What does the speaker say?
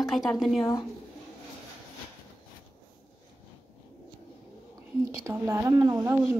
Qaytar dunyo. Kitoblarim mana ular o'zim.